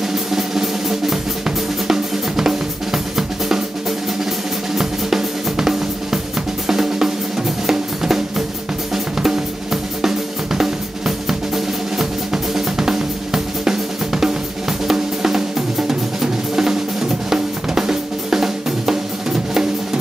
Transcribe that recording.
(no speech)